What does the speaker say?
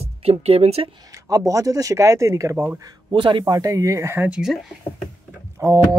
Cabin से आप बहुत ज़्यादा शिकायतें नहीं कर पाओगे। वो सारी पार्ट हैं, ये हैं चीज़ें। और।